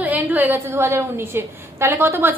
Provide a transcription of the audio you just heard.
And হয়ে গেছে 2019-এ, তাহলে কত বছর?